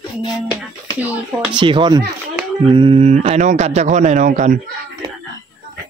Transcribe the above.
ຍັງສີ່ຄົນ. ສີ່ຄົນ. ອ້າຍນ້ອງກັນຈັກຄົນ ອ້າຍນ້ອງກັນ?